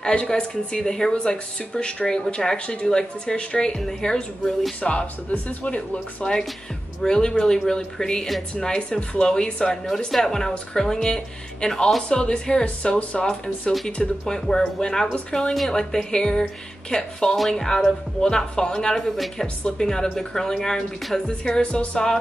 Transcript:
As you guys can see, the hair was like super straight, which I actually do like this hair straight, and the hair is really soft. So this is what it looks like. Really, really, really pretty, and it's nice and flowy. So I noticed that when I was curling it. And also this hair is so soft and silky to the point where when I was curling it, like the hair kept falling out of, well, not falling out of it, but it kept slipping out of the curling iron because this hair is so soft.